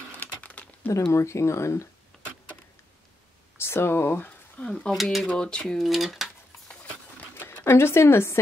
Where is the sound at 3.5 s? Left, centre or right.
Left.